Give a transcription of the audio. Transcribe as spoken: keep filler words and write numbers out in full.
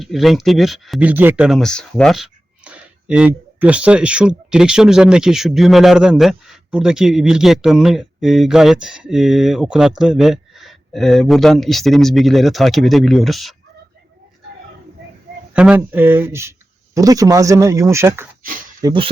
Renkli bir bilgi ekranımız var. E, göster şu direksiyon üzerindeki şu düğmelerden de buradaki bilgi ekranını e, gayet e, okunaklı ve e, buradan istediğimiz bilgileri de takip edebiliyoruz. Hemen e, buradaki malzeme yumuşak. E, bu.